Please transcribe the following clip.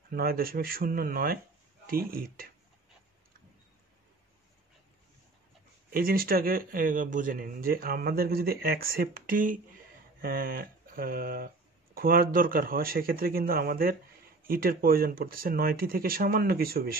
9.09টি ইট। এই জিনিসটাকে বুঝে নিন যে আমাদেরকে যদি এক সেফটি খোয়ার দরকার হয়, সেক্ষেত্রে কিন্তু আমাদের ইটের প্রয়োজন পড়তেছে 9টি থেকে সামান্য কিছু বেশি।